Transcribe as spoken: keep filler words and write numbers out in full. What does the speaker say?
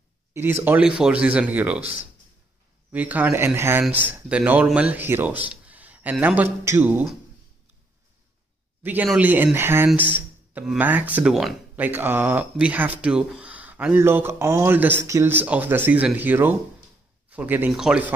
It is only for season heroes. We can't enhance the normal heroes. And number two, we can only enhance the maxed one. Like, uh, we have to unlock all the skills of the season hero for getting qualified.